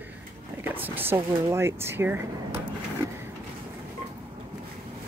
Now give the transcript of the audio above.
I got some solar lights here.